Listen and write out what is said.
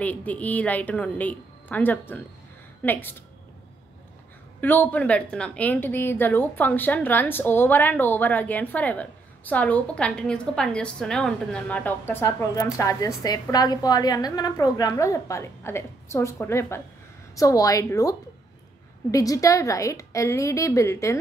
ఈ లైట్ నుండి అని చెప్తుంది. నెక్స్ట్ లూప్ని పెడుతున్నాం. ఏంటిది? The loop function runs over and over again forever. So ఆ లూప్ కంటిన్యూస్గా పనిచేస్తూనే ఉంటుందన్నమాట. ఒక్కసారి ప్రోగ్రామ్ స్టార్ట్ చేస్తే ఎప్పుడు ఆగిపోవాలి అన్నది మనం ప్రోగ్రాంలో చెప్పాలి, అదే సోర్స్ కోడ్లో చెప్పాలి. So void loop, digital write LED built in.